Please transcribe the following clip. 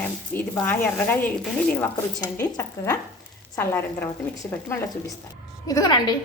ఇది బాగా ఎర్రగా ఎగితేనే దీని ఒక్క రుచి అండి. చక్కగా చల్లారిన తర్వాత మిక్సీ పెట్టి మళ్ళీ చూపిస్తాను. ఇదిగోనండి.